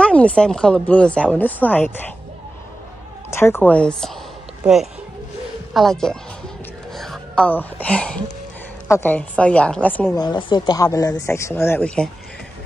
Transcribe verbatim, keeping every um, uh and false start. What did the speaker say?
Not even the same color blue as that one. It's like turquoise, but I like it. Oh, okay. So yeah, let's move on. Let's see if they have another section that we can.